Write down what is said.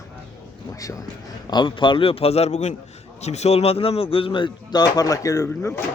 Maşallah. Abi parlıyor. Pazar bugün kimse olmadığına mı gözüme daha parlak geliyor bilmiyorum ki.